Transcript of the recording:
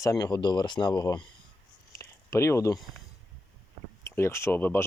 Його до вересневого періоду. Якщо ви бажаєте.